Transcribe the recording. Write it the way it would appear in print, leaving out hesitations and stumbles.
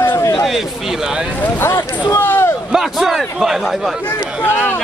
In fila, eh. Maxwell! Vai, vai, vai.